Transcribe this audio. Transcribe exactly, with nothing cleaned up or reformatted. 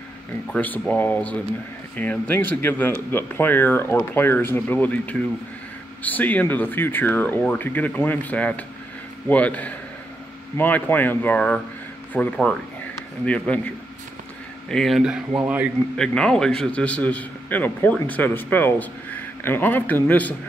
and crystal balls and, and things that give the, the player or players an ability to see into the future or to get a glimpse at what my plans are for the party and the adventure. And while I acknowledge that this is an important set of spells and often mis-